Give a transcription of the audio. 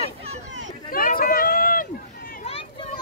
Go on!